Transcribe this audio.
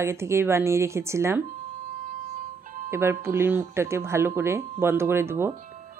আগে থেকেই বানিয়ে রেখেছিলাম। এবার পুলির মুখটাকে ভালো করে বন্ধ করে দেব।